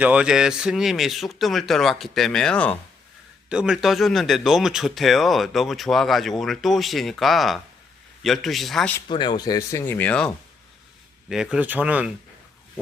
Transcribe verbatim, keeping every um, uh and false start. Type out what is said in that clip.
어제 스님이 쑥뜸을 떠러 왔기 때문에요. 뜸을 떠줬는데 너무 좋대요. 너무 좋아가지고 오늘 또 오시니까 열두 시 사십 분에 오세요, 스님이요. 네, 그래서 저는.